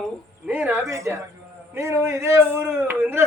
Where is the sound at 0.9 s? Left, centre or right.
Right.